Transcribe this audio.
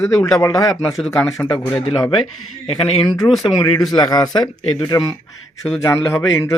যদি উল্টাপাল্টা হয় আপনার শুধু কানেকশনটা ঘুরে দিলে হবে। এখানে ইন্ডিউস এবং রিডিউস লেখা আছে, এই দুটো শুধু জানলে হবে।